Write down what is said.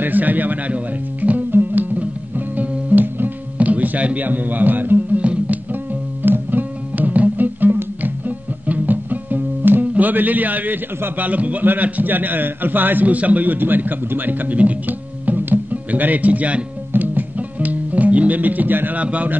Sa wiya waɗani o warete. O wi sa mbiya mo wawa arde. Ɗo ɓe leli ha weeti Alpha Ba Lobbo mana Tijjani, Alpha Hasimu Samba yo dimaɗi kaɓɓu, dimaɗi kaɓɓe ɓe dotti. Ɓe ngare Tijjani. Yimɓe mbi Tijjani ala bawɗo.